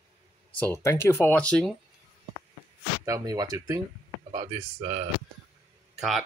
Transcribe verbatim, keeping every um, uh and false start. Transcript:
So thank you for watching. Tell me what you think about this uh, card.